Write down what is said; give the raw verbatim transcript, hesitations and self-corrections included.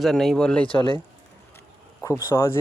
নেই বললেই চলে, খুব সহজে।